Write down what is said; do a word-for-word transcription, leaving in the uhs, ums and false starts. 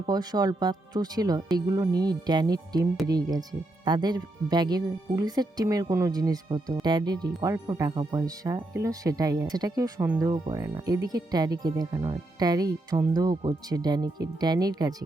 পয়সা অল্প একটু ছিল, এগুলো নিয়ে ড্যানির টিম বেরিয়ে গেছে। তাদের ব্যাগে পুলিশের টিমের কোনো জিনিসপত্র, ট্যারিরই অল্প টাকা পয়সা ছিল সেটাই, সেটা কেউ সন্দেহ করে না। এদিকে ট্যারিকে দেখানো হয়, ট্যারি সন্দেহ করছে ড্যানিকে। ড্যানির কাছে।